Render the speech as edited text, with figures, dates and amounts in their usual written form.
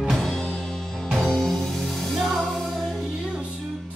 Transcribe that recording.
No, you should.